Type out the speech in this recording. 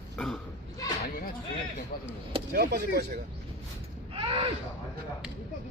아니구나, 종이 그냥 빠졌네. 제가 빠질 거야, 제가.